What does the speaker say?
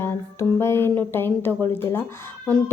ತುಂಬ ಏನು ಟೈಮ್ ತೊಗೊಳ್ಳೋದಿಲ್ಲ. ಒಂದು.